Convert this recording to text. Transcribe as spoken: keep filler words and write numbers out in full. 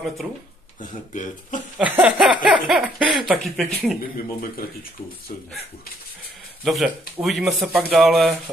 Metrů? Pět. Taky pěkný. My, my máme kratičkou střelničku. Dobře, uvidíme se pak dále.